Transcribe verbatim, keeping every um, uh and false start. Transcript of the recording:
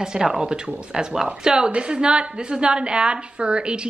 Tested out all the tools as well. So this is not, this is not an ad for A T.